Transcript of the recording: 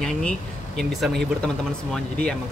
Nyanyi yang bisa menghibur teman-teman semuanya. Jadi emang.